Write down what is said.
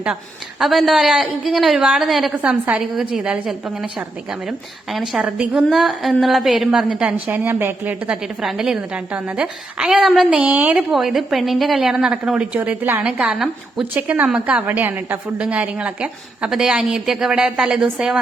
കേട്ടോ. അപ്പൊ എന്താ പറയാ, എനിക്കിങ്ങനെ ഒരുപാട് നേരമൊക്കെ സംസാരിക്കുകയൊക്കെ ചെയ്താൽ ചിലപ്പോൾ ഇങ്ങനെ ഛർദ്ദിക്കാൻ വരും. അങ്ങനെ ഛർദ്ദിക്കുന്ന എന്നുള്ള പേരും പറഞ്ഞിട്ട് അൻഷാനെ ഞാൻ ബാക്കിലോട്ട് തട്ടിയിട്ട് ഫ്രണ്ടിൽ ഇരുന്നിട്ടാണ് കേട്ടോ വന്നത്. അങ്ങനെ നമ്മൾ നേരെ പോയത് പെണ്ണിന്റെ കല്യാണം നടക്കുന്ന ഓഡിറ്റോറിയത്തിലാണ്. കാരണം ഉച്ചയ്ക്ക് നമുക്ക് അവിടെയാണ് കേട്ടോ ഫുഡും കാര്യങ്ങളൊക്കെ. അപ്പൊ ദേ അനിയത്തിയൊക്കെ ഇവിടെ തലേദിവസമേ.